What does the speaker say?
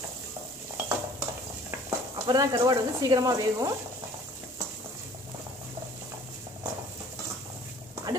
அப்புறம் தான் கருவாடு வந்து சீக்கிரமாக வேகும்.